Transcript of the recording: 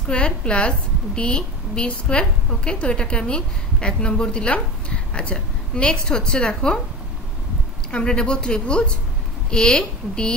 Square plus DB square. Okay, তো এটাকে আমি 1 নম্বর দিলাম। আচ্ছা, নেক্সট হচ্ছে দেখো আমরা নেব ত্রিভুজ AD।